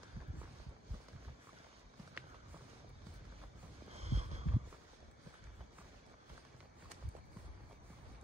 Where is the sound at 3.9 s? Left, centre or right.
Right.